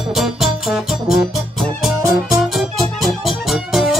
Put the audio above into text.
(no speech)